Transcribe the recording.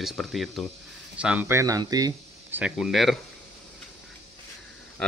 Seperti itu. Sampai nanti sekunder.